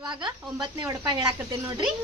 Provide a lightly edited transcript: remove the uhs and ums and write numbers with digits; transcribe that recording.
ಇವಾಗ ಒಂಬತ್ತನೇ ಒಡಪ ಹೇಳಾಕತ್ತೇನೆ ನೋಡ್ರಿ.